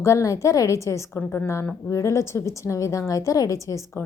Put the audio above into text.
బుగ్గలను అయితే రెడీ చేసుకుంటున్నాను. వీడియోలో చూపించిన విధంగా అయితే రెడీ చేసుకోండి.